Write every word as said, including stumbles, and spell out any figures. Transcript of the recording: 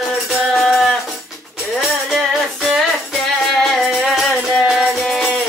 Ölürsek de ölelim.